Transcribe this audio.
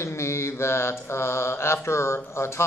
Me that after a